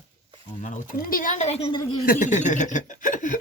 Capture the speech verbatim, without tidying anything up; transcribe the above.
அவன் மேலே ஊற்றி. குண்டி தான் வெந்திருக்கு.